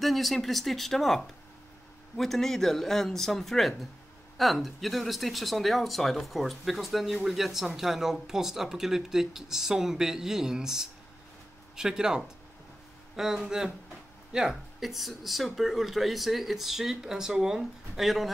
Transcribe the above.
Then you simply stitch them up with a needle and some thread. And you do the stitches on the outside, of course, because then you will get some kind of post-apocalyptic zombie jeans. Check it out. And yeah, it's super ultra easy, it's cheap and so on, and you don't